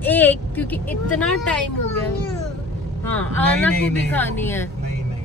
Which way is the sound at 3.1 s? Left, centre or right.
Centre.